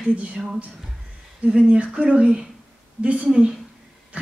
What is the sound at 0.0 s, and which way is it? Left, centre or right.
Speech, right.